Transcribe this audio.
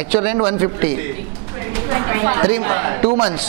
Actual rent 150. 3 2 months.